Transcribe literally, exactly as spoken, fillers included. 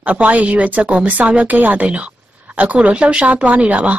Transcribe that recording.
အဖွားရဲ့ရည်ရွယ်ချက်ကိုမဆောင်ရွက်ခဲ့ရသေးလို့အခုလိုလှုပ်ရှားသွားနေတာပါ။